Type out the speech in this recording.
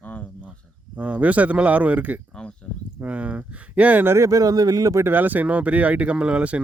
ஆமாம் சார். விவசாயத்து மேலே ஆர்வம் இருக்குது. ஆமாம் சார். ஏன் நிறைய பேர் வந்து வெளியில் போயிட்டு வேலை செய்யணும், பெரிய ஐடி கம்பெனியில் வேலை செய்யணும்.